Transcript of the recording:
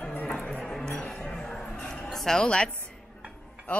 So let's...